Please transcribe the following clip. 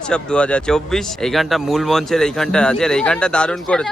উৎসব 2024। এইখানটা মূল মঞ্চের এইখানটা আছে, আর এইখানটা দারুণ করেছে।